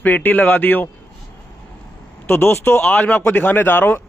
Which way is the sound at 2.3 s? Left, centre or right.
Left.